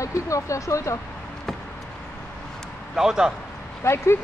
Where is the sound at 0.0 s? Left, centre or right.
Left.